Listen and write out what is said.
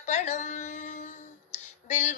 అర్పణం.